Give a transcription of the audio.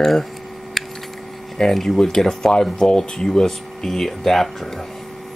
And you would get a 5-volt USB adapter.